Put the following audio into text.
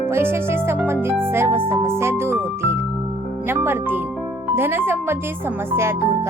पैशाशी संबंधित सर्व समस्या दूर होतील. नंबर 3, धनसंबंधित समस्या दूर.